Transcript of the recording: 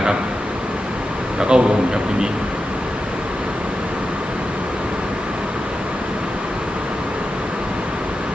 ครับ แล้วก็วนครับทีนี้